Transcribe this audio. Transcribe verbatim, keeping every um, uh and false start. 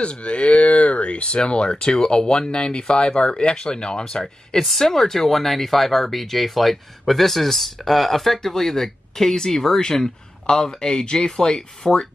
Is very similar to a one ninety-five R. Actually, no, I'm sorry. It's similar to a one ninety-five R B J-Flite, but this is uh, effectively the K Z version of a J-Flite